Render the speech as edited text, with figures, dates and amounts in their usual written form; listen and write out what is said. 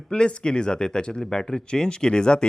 Replace केली जाते, त्याच्यातली बॅटरी चेंज केली जाते.